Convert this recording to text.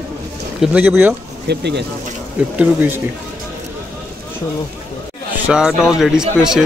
कितने की भैया? 50 के। 50 रुपीज़ की। चलो। शर्ट और लेडीज़ पे सेल।